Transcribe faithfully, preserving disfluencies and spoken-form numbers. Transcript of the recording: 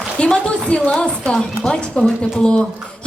І матусі ласка, батькове тепло.